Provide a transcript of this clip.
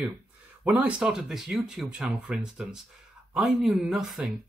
When I started this YouTube channel, for instance, I knew nothing.